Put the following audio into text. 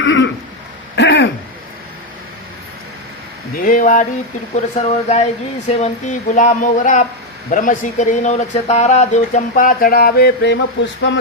देवाडी त्रिपुर सरोवर जाय जुई सेवंती गुलाब मोगरा ब्रह्मशिखरी नवलक्ष तारा देवचंपा चढावे प्रेम पुष्पम.